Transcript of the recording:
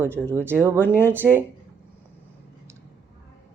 જો રૂ જેવો બન્યો છે.